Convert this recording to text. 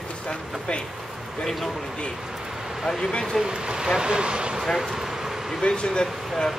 Campaign. Very noble indeed. You mentioned, Captain, sir, you mentioned that.